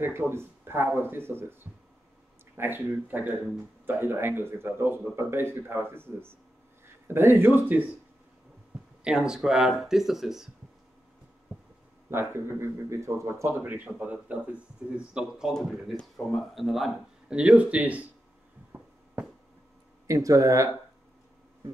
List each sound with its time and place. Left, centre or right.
0.0 s speech: right
9.0 s speech: centre
12.1 s speech: right
13.6 s speech: right; by 17.4 s centre
17.4 s speech: centre
20.1 s speech: right